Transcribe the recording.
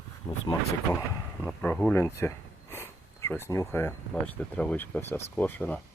Ми з Максиком на прогулянці. Щось нюхає. Бачите, травичка вся скошена.